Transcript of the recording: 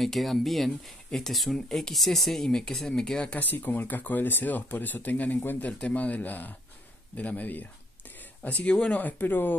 Me quedan bien. Este es un XS y me queda casi como el casco LS2, por eso tengan en cuenta el tema de la medida. Así que bueno, espero.